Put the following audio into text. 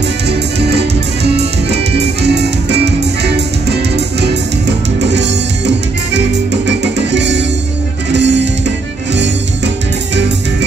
(no speech)